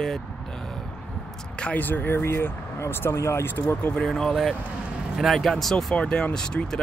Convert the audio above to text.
Kaiser area. I was telling y'all I used to work over there and all that. And I had gotten so far down the street that